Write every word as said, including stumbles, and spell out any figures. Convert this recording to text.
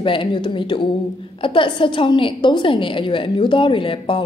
အမျိုးသမီးတဦးအသက်ဆယ့်ခြောက်နှစ်သုံးဆယ်နှစ်အရွယ်အမျိုးသားတွေလည်းပါ